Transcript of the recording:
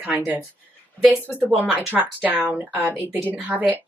Kind of. This was the one that I tracked down. They didn't have it.